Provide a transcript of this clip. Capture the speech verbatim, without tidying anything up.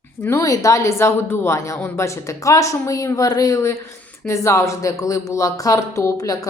Ну і далі загодування. Он, бачите, кашу ми їм варили. Не завжди, коли була картопля.